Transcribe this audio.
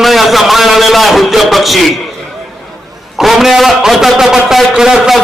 नाही असं म्हणायला लागलेला आहे हुज्जत पक्षी. खोमण्या वरचा पट्टा आहे, कळसला.